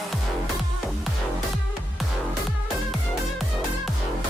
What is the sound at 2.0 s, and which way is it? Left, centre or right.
Music, centre.